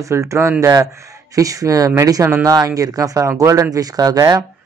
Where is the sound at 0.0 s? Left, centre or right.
Right.